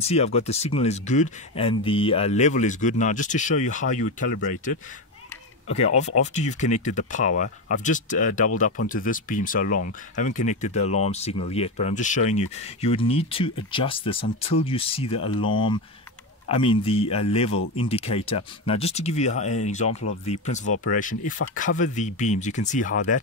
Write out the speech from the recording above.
See, I've got the signal is good and the level is good. Now, just to show you how you would calibrate it. Okay, after you've connected the power, I've just doubled up onto this beam so long. I haven't connected the alarm signal yet, but I'm just showing you, you would need to adjust this until you see the alarm, I mean the level indicator. Now, just to give you an example of the principle of operation, if I cover the beams, you can see how that